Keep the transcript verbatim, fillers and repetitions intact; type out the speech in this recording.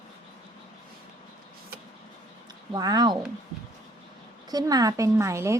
ว้าว ขึ้นมาเป็นหมายเลข